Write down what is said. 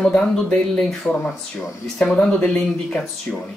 Dando delle informazioni, gli stiamo dando delle indicazioni.